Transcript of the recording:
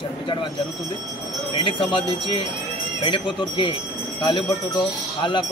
జరిపించడం జరుగుతుంది. పెళ్లికి సంబంధించి పెళ్లి కూతురికి తాళిబొట్టుతో కాళ్ళకు.